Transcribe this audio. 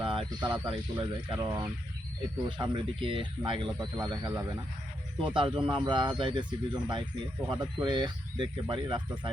একটু তাড়াতাড়ি চলে যাই, কারণ একটু সামনের দিকে না গেলে তো খেলা দেখা যাবে না। তো তার জন্য আমরা যাইতেছি দুজন বাইক নিয়ে। তো হঠাৎ করে দেখতে পারি রাস্তা সাইড।